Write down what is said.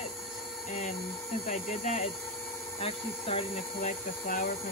And since I did that, it's actually starting to collect the flour from